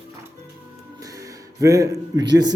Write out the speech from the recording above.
Ve ücretsiz